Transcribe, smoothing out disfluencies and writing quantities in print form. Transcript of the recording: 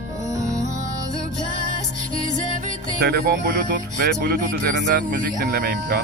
Telefon Bluetooth ve Bluetooth üzerinden müzik dinleme imkanı.